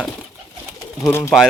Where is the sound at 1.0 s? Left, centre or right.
Left.